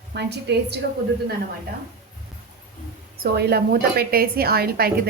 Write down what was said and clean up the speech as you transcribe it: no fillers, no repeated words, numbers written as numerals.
మంచి టేస్ట్గా కుదురుతుంది అనమాట. సో ఇలా మూత పెట్టేసి ఆయిల్ పైకి.